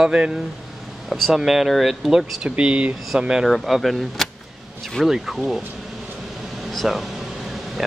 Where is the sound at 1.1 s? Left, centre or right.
Centre.